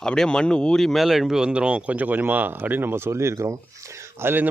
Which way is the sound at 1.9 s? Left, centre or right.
Right.